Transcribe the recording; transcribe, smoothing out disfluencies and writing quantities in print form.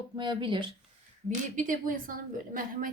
Kopmayabilir. Bir de bu insanın böyle merhamet.